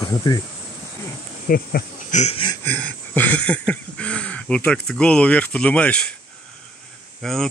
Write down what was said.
Смотри. Вот так ты голову вверх поднимаешь, и оно.